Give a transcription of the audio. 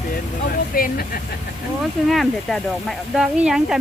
เอาบ่เป็น โอ้ คืองามแท้จ้ะดอกไม้ ดอกอีหยังจ้ะ